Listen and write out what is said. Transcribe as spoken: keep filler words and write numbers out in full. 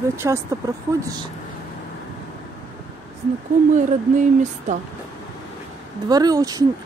Часто проходишь знакомые родные места. Дворы очень.